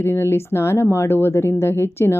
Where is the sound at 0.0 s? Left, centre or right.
Left.